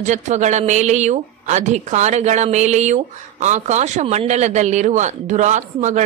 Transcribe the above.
ರಾಜತ್ವಗಳ ಮೇಲೆಯೂ ಅಧಿಕಾರಗಳ ಮೇಲೆಯೂ ಆಕಾಶ ಮಂಡಲದಲ್ಲಿರುವ ದುರಾತ್ಮಗಳ.